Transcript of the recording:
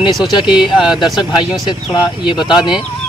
हमने सोचा कि दर्शक भाइयों से थोड़ा ये बता दें।